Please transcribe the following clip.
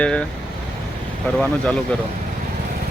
ફરવાનું ચાલુ કરો.